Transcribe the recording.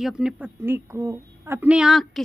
अपने पत्नी को अपने आँख के।